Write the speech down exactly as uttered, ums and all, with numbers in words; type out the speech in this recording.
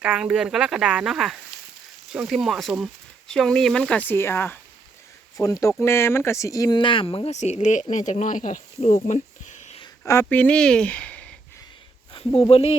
กลางเดือนกรกฎาเนาะค่ะ ช่วงที่เหมาะสม ช่วงนี้มันก็สิอ่า ฝนตกแน่มันก็สิอิ่มน้ำมันก็สิเละแน่จักหน้อยค่ะ ลูกมัน อ่าปีนี้ บลูเบอร์รี่